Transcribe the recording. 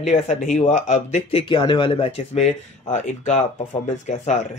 वैसा नहीं हुआ। अब देखते हैं कि आने वाले मैचेस में इनका परफॉर्मेंस कैसा।